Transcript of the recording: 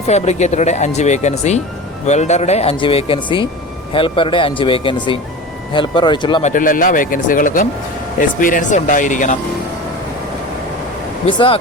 ഫാബ്രിക്കേറ്ററുടെ അഞ്ച് വേക്കൻസി, വെൽഡറുടെ അഞ്ച് വേക്കൻസി, ഹെൽപ്പറുടെ അഞ്ച് വേക്കൻസി. ഹെൽപ്പർ ഒഴിച്ചുള്ള മറ്റുള്ള എല്ലാ വേക്കൻസികൾക്കും എക്സ്പീരിയൻസ് ഉണ്ടായിരിക്കണം. വിസ.